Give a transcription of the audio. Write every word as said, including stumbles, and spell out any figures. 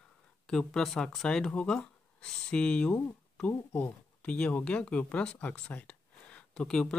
Cuprous oxide होगा सी you to O, तो ये हो गया क्यूप्रस ऑक्साइड। तो क्यूप्रस।